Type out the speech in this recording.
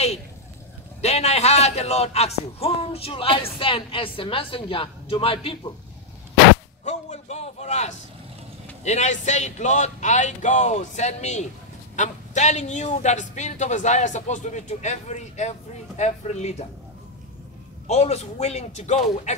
Then I heard the Lord asking, "Whom should I send as a messenger to my people? Who will go for us?" And I said, "Lord, I go, send me." I'm telling you that the spirit of Isaiah is supposed to be to every, every, every leader. Always willing to go.